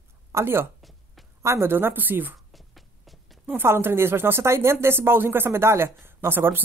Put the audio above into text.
Ali, ó. Ai, meu Deus, não é possível. Não fala um trem desse, Platinum. Você tá aí dentro desse baúzinho com essa medalha. Nossa, agora eu preciso.